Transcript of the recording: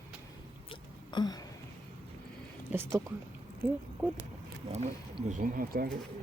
Ah. Dat is toch... Ja, goed. Ja, maar de zon gaat daar.